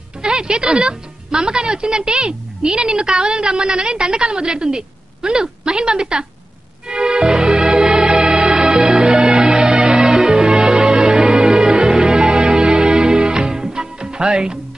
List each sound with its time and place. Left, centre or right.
0.2 s music: right
0.7 s a woman's voice: right
6.9 s music: right
8.8 s music: right
9.2 s music: right